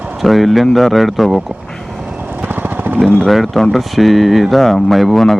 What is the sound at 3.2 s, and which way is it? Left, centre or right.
Speech, centre.